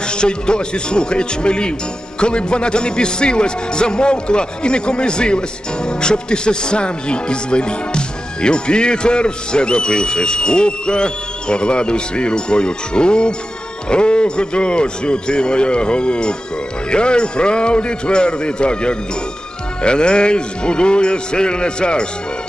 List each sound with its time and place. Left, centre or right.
0.0 s speech: left